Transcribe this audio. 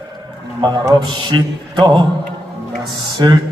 말없이 떠났을.